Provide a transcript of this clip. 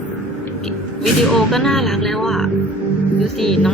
วิดีโอก็น่ารักแล้วอ่ะ ดูสิน้อง